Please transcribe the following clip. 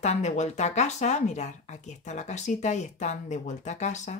Están de vuelta a casa, mirad, aquí está la casita y están de vuelta a casa.